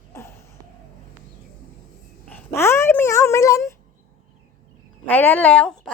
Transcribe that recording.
ไปไม่เอาไม่เล่น ไม่เล่นแล้วไป